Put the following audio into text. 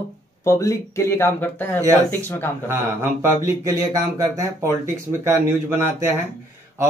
Public के लिए काम करते हैं, पॉलिटिक्स में काम करते हैं? हाँ, हम पब्लिक के लिए काम करते हैं, पॉलिटिक्स में का न्यूज बनाते हैं।